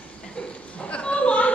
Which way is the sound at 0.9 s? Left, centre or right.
Left.